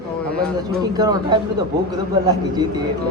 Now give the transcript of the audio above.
અમને શૂટિંગ કરવાનો ટાઈમ નતો, ભૂખ રબર લાગી જીતી એટલે.